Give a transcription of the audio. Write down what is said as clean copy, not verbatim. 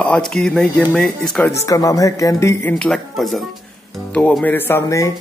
आज की नई गेम में इसका जिसका नाम है candy intellect puzzle. तो मेरे सामने।